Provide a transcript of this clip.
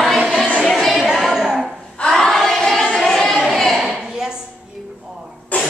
I am a champion. I am a champion. Yes, you are.